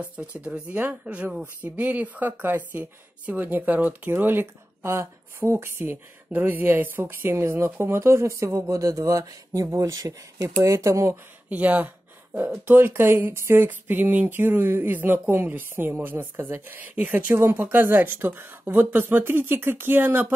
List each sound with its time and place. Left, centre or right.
0.0 s speech: centre; by 11.1 s right
11.4 s speech: right
12.4 s speech: right